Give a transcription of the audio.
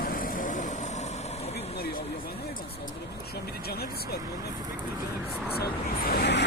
Tabii bunlar yabani hayvan saldırabilir. Şu an bir de can acısı var. Normal köpek bile can acısını saldırıyor.